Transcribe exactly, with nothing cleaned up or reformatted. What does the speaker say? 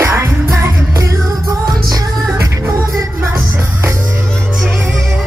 I am like a newborn child, holding myself.